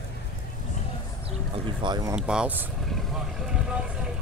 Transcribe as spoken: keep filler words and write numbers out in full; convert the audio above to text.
Ali vai uma balsa.